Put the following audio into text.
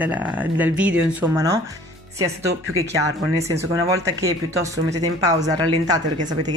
dal video, insomma, no? Sia stato più che chiaro, nel senso che una volta che piuttosto lo mettete in pausa, rallentate, perché sapete che